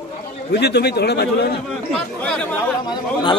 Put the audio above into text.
तुझी तुम्ही थोडं बाजूला.